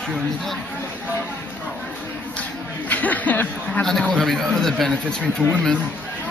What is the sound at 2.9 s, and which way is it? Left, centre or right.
Speech, centre.